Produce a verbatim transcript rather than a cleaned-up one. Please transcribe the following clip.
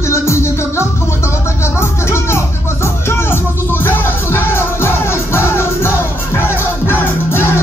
La niña el camión, como estaba tan cabrón, que esto es lo que pasó.